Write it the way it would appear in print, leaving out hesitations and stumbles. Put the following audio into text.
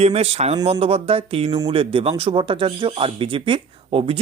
এর সায়ন বন্দ্যোপাধ্যায়, তৃণমূলের দেবাংশু ভট্টাচার্য আর বিজেপির অভিজিৎ।